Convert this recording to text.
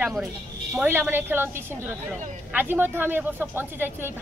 ଗ୍ରାମରେ ମହିଳାମାନେ ଖେଳନ୍ତି ସିନ୍ଦୁର ଖେଳ। ଆଜି ମଧ୍ୟ ଆମେ ଏ ବର୍ଷ ପହଞ୍ଚି ଯାଇଛୁ ଏଇ।